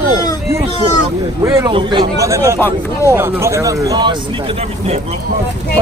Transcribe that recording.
Beautiful. Weirdos, baby. Come on, Poppy. Come on. Button up, large sneakers, everything, bro.